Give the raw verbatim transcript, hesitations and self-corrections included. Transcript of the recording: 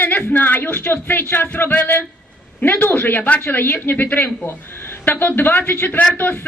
Не знаю, що в цей час робили. Не дуже я бачила їхню підтримку. Так от двадцять четвертого.